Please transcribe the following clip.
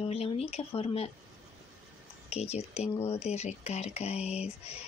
La única forma que yo tengo de recarga es